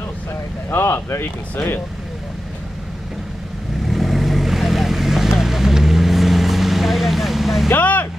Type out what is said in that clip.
Oh, there you can see it. Go!